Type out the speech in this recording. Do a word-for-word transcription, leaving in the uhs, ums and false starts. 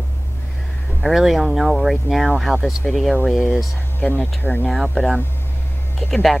I really don't know right now how this video is gonna turn out, but I'm kicking back.